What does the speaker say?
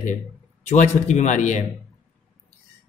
थे, छुआछूत की बीमारी है।